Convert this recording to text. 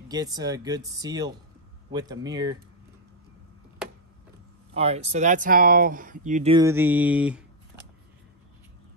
Gets a good seal with the mirror. All right, so that's how you do the